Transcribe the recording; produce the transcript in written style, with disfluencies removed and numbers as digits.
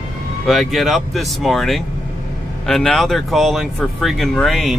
But I get up this morning and now they're calling for friggin' rain.